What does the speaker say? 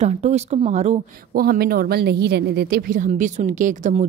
डांटो, इसको मारो, वो हमें नॉर्मल नहीं रहने देते। फिर हम भी सुन के एकदम।